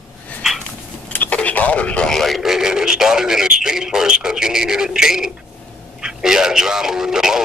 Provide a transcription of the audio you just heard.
That's where it started from. Like, it started in the street first because he needed a team. He had drama with the